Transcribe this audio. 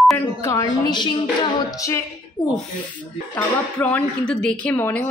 গার্নিশিংটা হচ্ছে উফ, তাওয়া প্রন কিন্তু দেখে মনে।